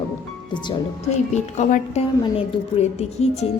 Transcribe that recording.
তো চলো, তো এই বেড কভারটা মানে দুপুরের দিকেই চেঞ্জ।